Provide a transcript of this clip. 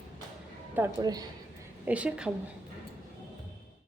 তারপরে এসে খাবো।